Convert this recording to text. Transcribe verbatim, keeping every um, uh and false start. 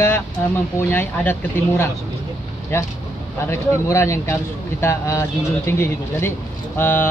Mempunyai adat ketimuran, ya, adat ketimuran yang harus kita uh, junjung tinggi gitu. Jadi uh,